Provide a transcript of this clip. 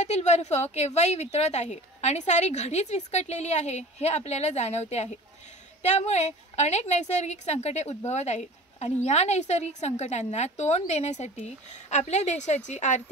बर्फ केव्हाही वितळत आहे आणि सारी घडीच विस्कटलेली आहे हे आपल्याला जाणवते आहे. त्यामुळे अनेक नैसर्गिक संकटे उद्भवत आहेत आणि या नैसर्गिक संकटांना तोंड देण्यासाठी आपल्या देशाची आर्थिक.